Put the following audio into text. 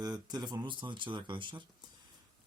Telefonumuzu tanıtacağız arkadaşlar.